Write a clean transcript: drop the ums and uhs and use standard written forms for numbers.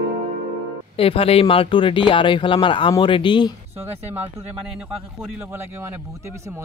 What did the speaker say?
এইফালে এই মালটো ৰেডি আৰু এইফালে আমাৰ আমো ৰেডি। চ' গাইছ, এই মালটোৰে মানে এনেকুৱাকৈ কৰি ল'ব লাগে, মানে বহুতে বেছি।